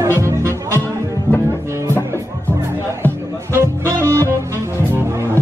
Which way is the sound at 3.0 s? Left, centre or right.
Left.